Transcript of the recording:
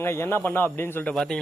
என்ன பண்ணோம் அப்படின்னு சொல்லிட்டு பார்த்தீங்கன்னா.